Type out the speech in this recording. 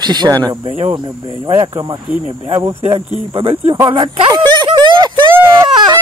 Xixana. Meu bem, ô meu bem, olha a cama aqui, meu bem. Olha você aqui, pra nós te rolar.